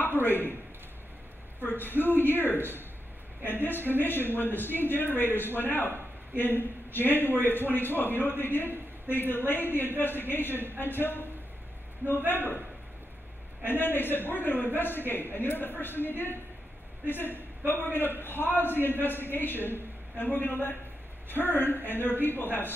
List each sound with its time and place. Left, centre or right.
0.0 s a man's voice: left
1.6 s a man's voice: left
13.7 s a man's voice: left